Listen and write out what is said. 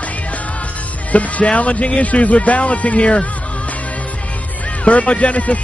Some challenging issues with balancing here. Thermogenesis